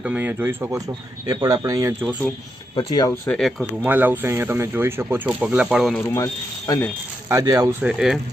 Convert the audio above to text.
તમે અહીંયા જોઈ શકો છો, એ પણ આપણે અહીંયા જોશું. પછી આવશે એક રૂમાલ આવશે, અહીંયા તમે જોઈ શકો છો, પગલાં પાડવાનો રૂમાલ. અને આજે આવશે એ.